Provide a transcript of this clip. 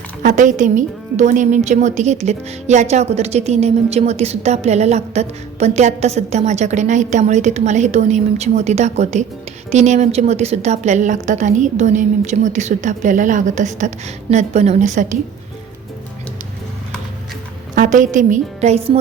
आता इथे मी 2 mmचे मोती घेतलेत. याच्या अगोदरचे 3 mmचे मोतीसुद्धा आपल्याला लागतात, पण ते आत्ता सध्या माझ्याकडे नाहीत, त्यामुळे ते तुम्हाला हे 2 mmचे मोती दाखवते. 3 mmचे मोतीसुद्धा आपल्याला लागतात आणि 2 mmचे मोतीसुद्धा आपल्याला लागत असतात नथ बनवण्यासाठी. आता इथे मी राईस.